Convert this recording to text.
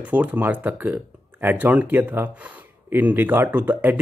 4 मार्च तक एडजॉर्न किया था in regard to the.